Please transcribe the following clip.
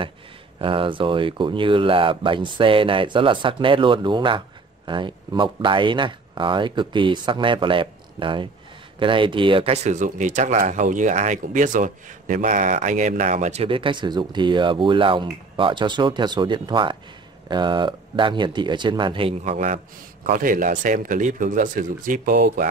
Rồi cũng như là bánh xe này rất là sắc nét luôn đúng không nào? Đấy, mộc đáy này, đấy, cực kỳ sắc nét và đẹp. Đấy. Cái này thì cách sử dụng thì chắc là hầu như ai cũng biết rồi. Nếu mà anh em nào mà chưa biết cách sử dụng thì vui lòng gọi cho shop theo số điện thoại đang hiển thị ở trên màn hình, hoặc là có thể là xem clip hướng dẫn sử dụng Zippo của.